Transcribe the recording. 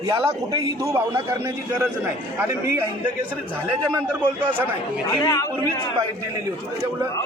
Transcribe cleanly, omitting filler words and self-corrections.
याला कुठेही दुभावना करण्याची गरज नाही. आणि मी हिंदकेसरी झाल्याच्या नंतर बोलतो असं नाही, ही मी पूर्वीच बाईट दिलेली होती. त्याच्यामुळं.